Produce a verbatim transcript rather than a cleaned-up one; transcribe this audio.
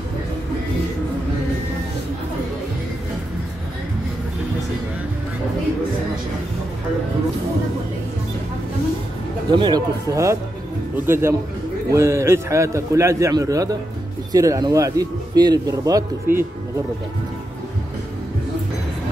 جميع الكوتشيهات والجزم، وعيش حياتك، واللي عايز يعمل رياضة يشتري الأنواع دي، في بالرباط وفي من غير رباط.